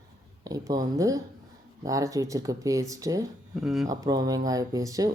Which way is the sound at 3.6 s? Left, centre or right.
Centre.